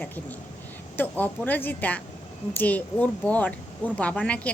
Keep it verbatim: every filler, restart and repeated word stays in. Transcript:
নিয়ে। তো অপরাজিতা যে ওর বর, ওর বাবা নাকি।